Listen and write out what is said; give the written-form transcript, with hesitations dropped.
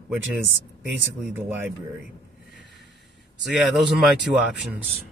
which is basically the library. So yeah, those are my two options.